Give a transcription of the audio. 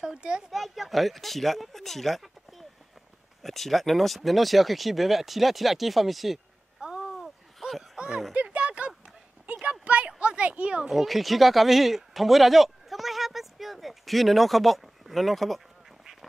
Ai, a thi la, a thi la. A thi la, na nong sia khi khi be ve, a thi la, a thi la, ki fa mi si. Oh, the dog got, it got bite of the eel. Oh, khi ka ka ve hi, thong boi ra jo. Someone help us build this. Khi na nong kha bo, na nong kha bo.